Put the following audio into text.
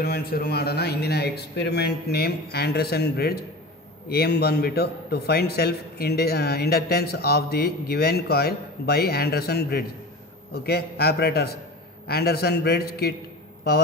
Experiment ಶುರು ಮಾಡೋಣ. ಇಂದಿನ experiment name Anderson bridge. Aim ಬಂದುಬಿಟ್ಟು to find self inductance of the given coil by Anderson bridge. Okay, apparatus: Anderson bridge kit, power.